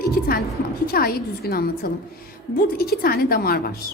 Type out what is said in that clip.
İki tane, tamam, hikayeyi düzgün anlatalım. Burada iki tane damar var.